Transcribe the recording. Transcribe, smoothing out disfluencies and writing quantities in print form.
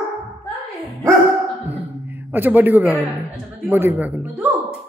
अच्छा, बड्डी को प्यार कर लो, बड्डी को प्यार कर लो।